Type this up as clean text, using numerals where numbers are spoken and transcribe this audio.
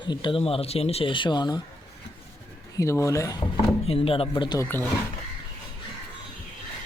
ഇട്ടത് മറിച്ചതിന് ശേഷമാണ് ഇതുപോലെ ഇതിന്റെ അടപ്പെടുത്ത് വെക്കുന്നത്.